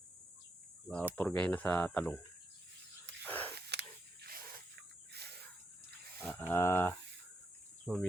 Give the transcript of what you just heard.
Baka purgahin na sa talong.